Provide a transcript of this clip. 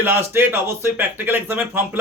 Last date অবশ্যই practical এক্সামের form.